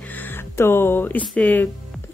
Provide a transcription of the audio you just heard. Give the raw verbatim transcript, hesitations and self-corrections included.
तो इससे।